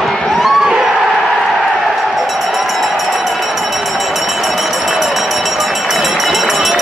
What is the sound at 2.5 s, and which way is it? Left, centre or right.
Run, centre.